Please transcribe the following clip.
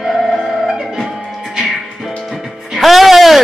Hey!